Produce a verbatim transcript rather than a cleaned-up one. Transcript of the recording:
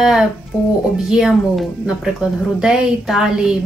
По об'єму, наприклад, грудей, талії.